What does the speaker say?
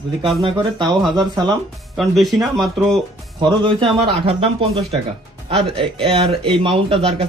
যদি কাজ না করে তাও হাজার সালাম, কারণ বেশি না, মাত্র খরচ হয়েছে আমার আঠার দাম 50 টাকা। আর এই মাউন্টটা যার কাছ